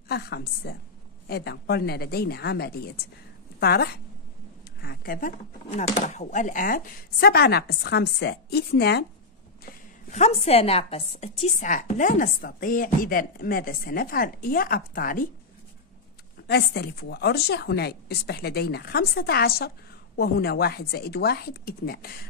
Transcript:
5. إذا قلنا لدينا عملية طرح، هكذا نطرح الآن. 7 ناقص 5 2، 5 ناقص 9 لا نستطيع. إذا ماذا سنفعل يا أبطالي؟ أستلف وأرجع. هنا يصبح لدينا 15، وهنا 1 زائد 1 2.